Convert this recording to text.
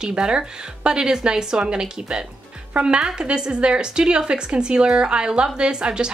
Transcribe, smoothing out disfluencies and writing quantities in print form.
better, but it is nice, so I'm gonna keep it. From MAC, this is their Studio Fix Concealer. I love this. I've just